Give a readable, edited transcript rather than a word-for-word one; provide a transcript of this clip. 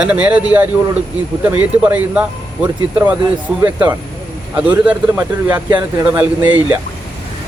തന്റെ മേലധികാരികളോട് ഈ കുറ്റം ഏറ്റുപറയുന്ന ഒരു ചിത്രം അത് സുവ്യക്തമാണ്. അതൊരു തരത്തിലും മറ്റൊരു വ്യാഖ്യാനത്തിനിട നൽകുന്നേയില്ല.